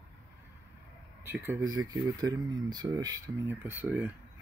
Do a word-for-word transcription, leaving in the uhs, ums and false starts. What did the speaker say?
Ciekawe z jakiego terminu. Coś tu mi nie pasuje.